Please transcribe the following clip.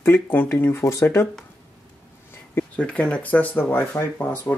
Click continue for setup. So it can access the Wi-Fi password.